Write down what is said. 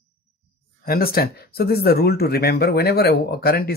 Understand? So this is the rule to remember. Whenever a current is